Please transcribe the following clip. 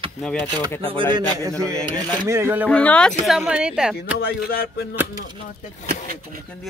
No, ya tengo que estar por ahí viéndolo bien. Mire, yo le voy a No, sí son bonitas. Si no va a ayudar, pues no esté como quien dice.